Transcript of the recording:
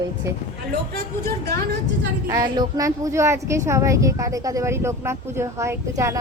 হয়েছে। লোকনাথ পুজোর গান হচ্ছে চারিদিকে। আর লোকনাথ পুজো আজকে সবাইকে, কাদের কাদের বাড়ি লোকনাথ পুজো হয় একটু জানা।